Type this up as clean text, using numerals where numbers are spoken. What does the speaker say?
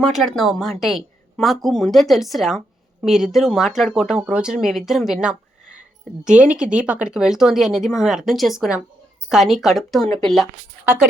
మాట్లాడుతున్నావమ్మా అంటే, మాకు ముందే తెలుసురా, మీరిద్దరూ మాట్లాడుకోవటం ఒక రోజున మేమిద్దరం విన్నాం. దేనికి దీప్ అక్కడికి వెళ్తోంది అనేది మేము అర్థం చేసుకున్నాం. కానీ కడుపుతో ఉన్న పిల్ల అక్కడ.